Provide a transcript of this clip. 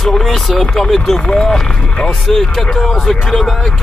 Sur lui, ça va me permettre de voir. Alors c'est 14 km.